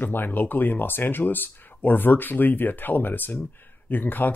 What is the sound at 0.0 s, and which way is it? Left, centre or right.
Speech, left.